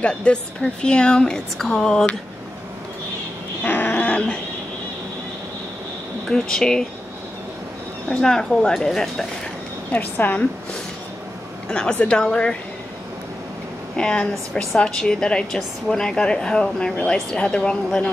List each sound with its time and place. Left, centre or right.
0.0 s a woman's voice: centre
3.6 s dog: left
6.3 s a woman's voice: centre
8.2 s a woman's voice: centre
9.9 s a woman's voice: left
11.7 s a woman's voice: centre
13.9 s a woman's voice: centre